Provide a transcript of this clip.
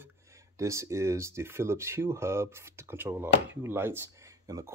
This is the Philips Hue Hub to control all the Hue lights in the